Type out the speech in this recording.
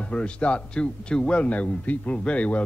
For a start, two well-known people, very well.